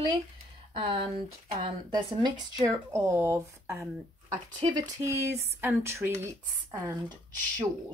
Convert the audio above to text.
And there's a mixture of activities and treats and chores.